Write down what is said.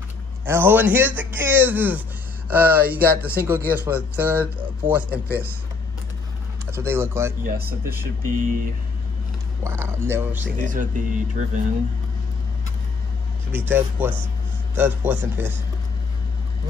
And oh, and here's the gears. You got the synchro gears for third, fourth, and fifth. That's what they look like. Yeah, so this should be... Wow, never seen that. These are the driven. Should be third, fourth, and fifth.